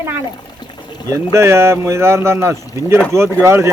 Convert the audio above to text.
நான். எந்த இதாக இருந்தாலும் நான் திங்கிற சோத்துக்கு வேலை.